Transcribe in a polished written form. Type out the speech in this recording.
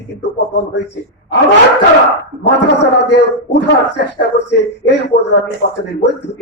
কিন্তু পতন হয়েছে। আবার তারা মাথা চাড়া দিয়ে উঠার চেষ্টা করছে এই উপজেলা নির্বাচনের মধ্য দিয়ে।